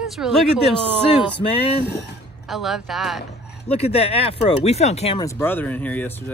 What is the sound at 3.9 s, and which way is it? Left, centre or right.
Speech, centre.